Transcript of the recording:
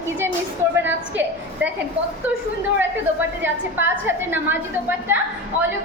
কি যে মিস করবেন আজকে। দেখেন কত সুন্দর একটা দোপাট্টা যাচ্ছে, 5 হাতের নামাজি দোপাট্টা, অল।